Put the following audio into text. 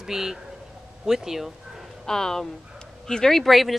Be with you. He's very brave in his